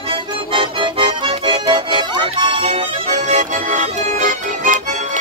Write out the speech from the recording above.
(no speech)